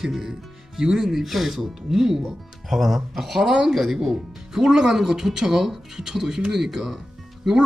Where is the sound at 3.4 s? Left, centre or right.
Centre.